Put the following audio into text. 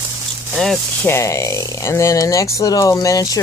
Okay, and then the next little miniature